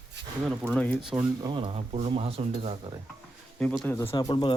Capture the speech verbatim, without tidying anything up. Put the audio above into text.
बघा ना, पूर्ण ही सोंड बघा ना, हा पूर्ण महासोंडेचा आकार आहे. तुम्ही बघता जसं आपण बघा.